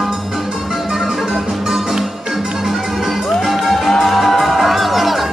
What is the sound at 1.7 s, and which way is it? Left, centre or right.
Music, centre.